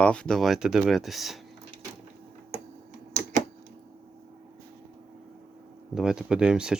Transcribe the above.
Давайте дивитись. Давайте подивимося.